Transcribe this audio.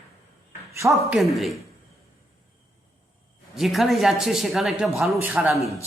সব কেন্দ্রে যেখানে যাচ্ছে সেখানে একটা ভালো সাড়া মিলছে।